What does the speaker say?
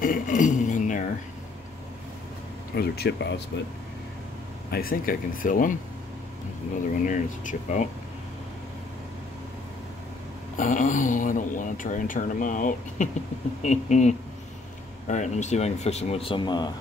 In there. Those are chip outs, but I think I can fill them. There's another one there that's a chip out. Oh, I don't want to try and turn them out. Alright, let me see if I can fix them with some